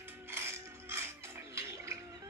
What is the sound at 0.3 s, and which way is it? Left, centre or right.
Music, right.